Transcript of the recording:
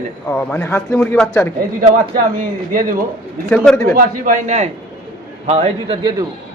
ও, মানে হাসলি মুরগি বাচ্চা আর কি। এই দুইটা বাচ্চা আমি দিয়ে দেবো। যদি কোনো Sell করে দিবেন? প্রবাসী ভাই নেয়, হ্যাঁ, এই দুইটা দিয়ে দেবো।